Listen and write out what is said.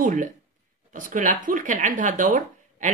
Poule, parce que la poule كان عندها دور.